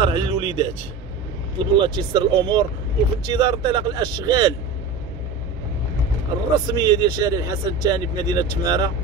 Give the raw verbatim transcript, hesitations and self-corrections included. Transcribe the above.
على الوليدات. طلبوا الله تيسر الأمور، وفي انتظار انطلاق الأشغال الرسمية ديال شارع الحسن الثاني بمدينة تماره.